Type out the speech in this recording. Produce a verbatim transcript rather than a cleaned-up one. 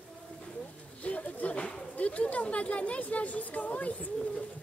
De, de, de tout en bas de la neige, là, jusqu'en haut ici.